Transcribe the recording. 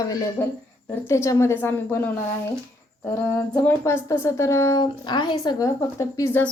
Available, तर त्याच्यामध्येच आम्ही बनवणार आहे. तर जवळपास तसं तर आहे सगळं, फक्त पिझ्झा.